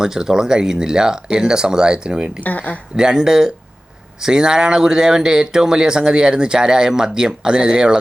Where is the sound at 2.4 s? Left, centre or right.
Left.